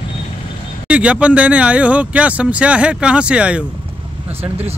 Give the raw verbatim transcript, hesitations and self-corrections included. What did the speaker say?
ज्ञापन देने आए हो, क्या समस्या है, कहाँ से आए हो? मैं सेंद्री।